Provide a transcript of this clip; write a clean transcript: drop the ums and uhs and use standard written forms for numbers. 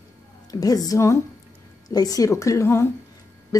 بهزهم ليصيروا كلهم.